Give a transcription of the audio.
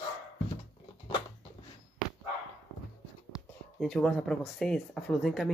Gente, eu vou mostrar pra vocês a florzinha que a minha